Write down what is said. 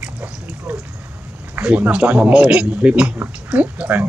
คลิปต้องมาโม่คลิปนี้